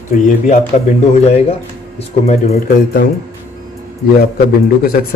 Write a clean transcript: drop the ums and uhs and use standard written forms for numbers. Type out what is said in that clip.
तो ये भी आपका विंडो हो जाएगा। इसको मैं डिनोट कर देता हूँ। ये आपका विंडो के सेक्शन।